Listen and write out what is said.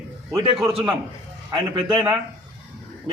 ఒకటే కోరుతున్నాం, ఆయన పెద్ద ఆయన.